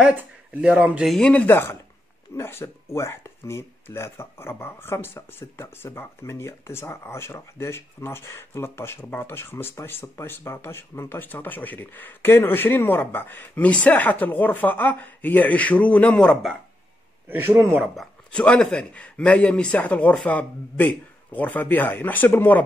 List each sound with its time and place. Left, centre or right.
0.1 s speech: centre
1.2 s speech: centre
1.5 s speech: left; by 16.3 s centre
17.3 s speech: right
17.9 s speech: centre